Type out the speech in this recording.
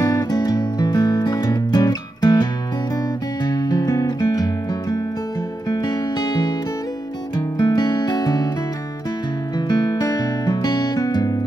(no speech)